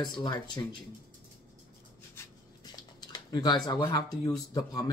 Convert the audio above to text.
It's life-changing. You guys, I will have to use the